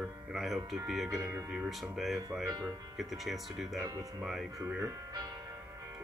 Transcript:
And I hope to be a good interviewer someday if I ever get the chance to do that with my career.